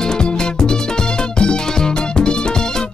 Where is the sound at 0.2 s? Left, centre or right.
Centre.